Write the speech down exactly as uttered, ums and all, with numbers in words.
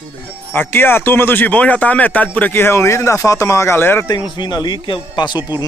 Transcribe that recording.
Aqui a turma do Gibão já tá a metade por aqui reunida, ainda falta mais uma galera, tem uns vindo ali que passou por um.